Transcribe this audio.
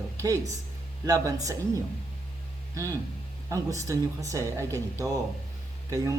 Case laban sa inyo. Ang gusto nyo kasi ay ganito. Kayong